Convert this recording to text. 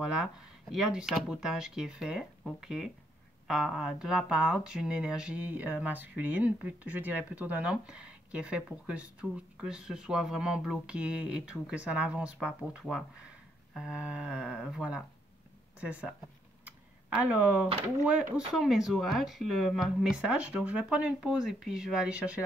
Voilà, il y a du sabotage qui est fait, ok, de la part d'une énergie masculine, je dirais plutôt d'un homme, qui est fait pour que ce soit vraiment bloqué et tout, que ça n'avance pas pour toi. Voilà, c'est ça. Alors, où sont mes oracles, mes messages? Donc, je vais prendre une pause et puis je vais aller chercher.